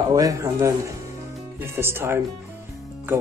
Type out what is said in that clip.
Away, and then if there's time, go.